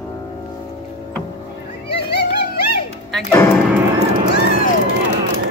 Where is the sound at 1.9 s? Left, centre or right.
Left.